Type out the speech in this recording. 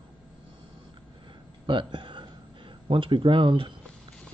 But once we ground